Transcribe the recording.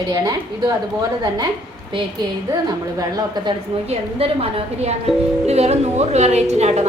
ചെടിയാണ്. ഇതും അതുപോലെ തന്നെ പാക്ക് ചെയ്ത് നമ്മൾ വെള്ളമൊക്കെ തളിച്ച് നോക്കി എന്തൊരു മനോഹരിയാണ്. ഇത് വെറും 100 രൂപ റേറ്റിനാട്ടോ.